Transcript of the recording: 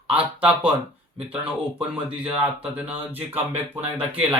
आत्ता पण मित्रांनो, ओपनमध्ये जर आत्ता त्यानं जे कमबॅक पुन्हा एकदा केला.